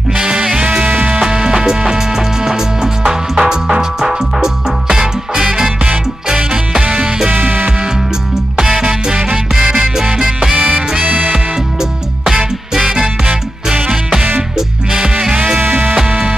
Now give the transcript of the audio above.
(no speech)